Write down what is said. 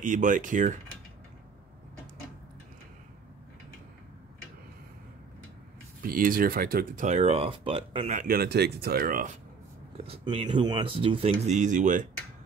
E-bike here. Be easier if I took the tire off, but I'm not going to take the tire off. Because, I mean, who wants to do things the easy way?